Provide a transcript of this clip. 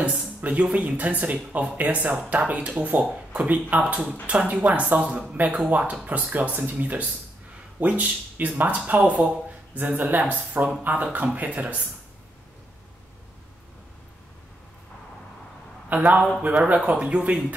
The UV intensity of ASL8804 could be up to 21,000 microwatt per square centimeters, which is much powerful than the lamps from other competitors. And now we will record the UV